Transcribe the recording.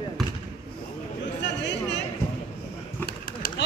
Göksel elle.